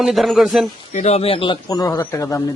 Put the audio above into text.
নির্ধারণ করেছেন? এটা আমি 1,15,000 টাকা দাম।